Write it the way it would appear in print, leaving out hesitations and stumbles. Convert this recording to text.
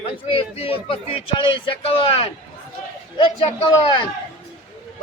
25, 30, 35, 40, 51, 151.